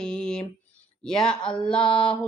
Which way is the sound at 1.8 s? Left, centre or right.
Left.